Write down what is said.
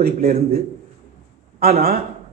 பதிப்பில் இருந்து. ஆனால்